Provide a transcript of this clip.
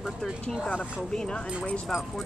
13th out of Covina and weighs about 4.